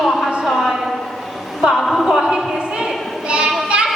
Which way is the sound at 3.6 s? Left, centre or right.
Right.